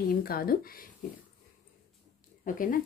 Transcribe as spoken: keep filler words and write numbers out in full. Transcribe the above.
ఏం కాదు, ఓకేనా.